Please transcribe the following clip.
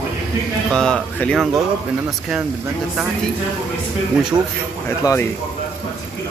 فخلينا نجرب ان أنا scan بال band بتاعتي ونشوف هيطلع لي إيه.